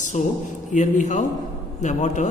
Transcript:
So here we have the water.